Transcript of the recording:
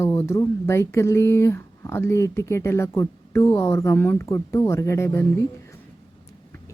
ಹೋದರು. ಬೈಕಲ್ಲಿ ಅಲ್ಲಿ ಟಿಕೆಟ್ ಎಲ್ಲ ಕೊಟ್ಟು, ಅವ್ರಿಗೆ ಅಮೌಂಟ್ ಕೊಟ್ಟು ಹೊರಗಡೆ ಬಂದ್ವಿ.